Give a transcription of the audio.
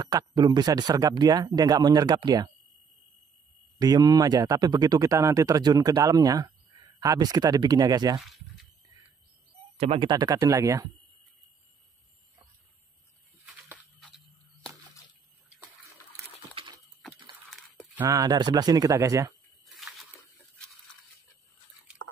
Dekat belum bisa disergap dia, dia nggak mau nyergap dia. Diem aja. Tapi begitu kita nanti terjun ke dalamnya, habis kita dibikinnya guys ya. Coba kita dekatin lagi ya. Nah, dari sebelah sini kita guys ya.